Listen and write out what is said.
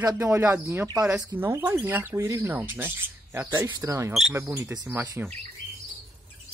Já dei uma olhadinha, parece que não vai vir arco-íris não, né? É até estranho, olha como é bonito esse machinho.